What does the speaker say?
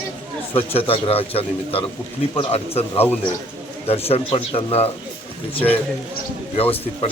स्वच्छतागृहाच्या निमित्तानं कुठली पण अडचण राहू नये, दर्शन पण त्यांना अतिशय व्यवस्थितपणे.